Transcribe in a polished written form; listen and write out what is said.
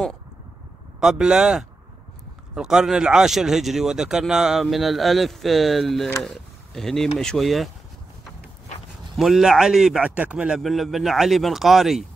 قبل القرن العاشر الهجري، وذكرنا من الألف هني شوية. ملا علي بعد تكملة بن علي بن قاري.